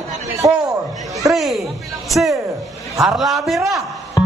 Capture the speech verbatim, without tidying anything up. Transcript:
Four, three, two, Harlabira.